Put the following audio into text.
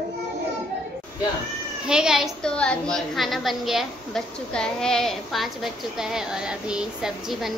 क्या? Hey guys, तो अभी खाना बन गया, बज चुका है 5 बज चुका है और अभी सब्जी बन।